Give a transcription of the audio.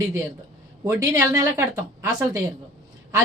తీరదు. వడ్డీ నెల నెల కడతాం, అసలు తీరదు.